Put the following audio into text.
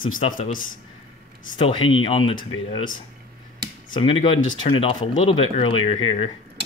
Some stuff that was still hanging on the tomatoes. So I'm going to go ahead and just turn it off a little bit earlier here.